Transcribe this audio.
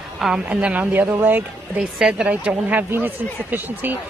And then on the other leg, they said that I don't have venous insufficiency.